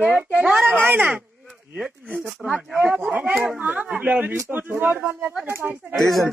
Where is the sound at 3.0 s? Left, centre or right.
Right.